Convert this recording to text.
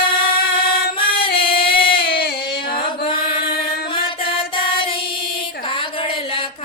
રે, અભણ માતા તારી કાગળ.